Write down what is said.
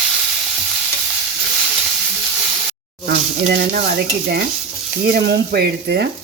இதை நல்லா வதக்கிட்டேன். ஈரமும் போயிடுத்து.